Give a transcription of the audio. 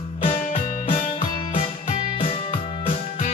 (no speech)